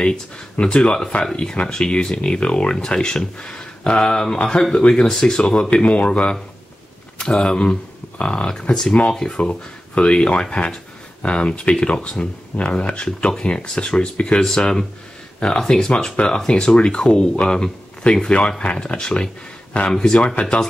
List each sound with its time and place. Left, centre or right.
0.0 s speech: centre